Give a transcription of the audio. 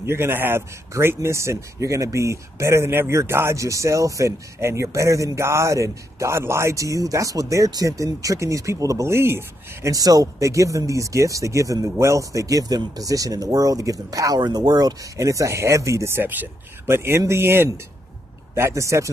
You're going to have greatness and you're going to be better than ever. You're God yourself and you're better than God and God lied to you. That's what they're tempting, tricking these people to believe. And so they give them these gifts. They give them the wealth. They give them position in the world. They give them power in the world. And it's a heavy deception. But in the end, that deception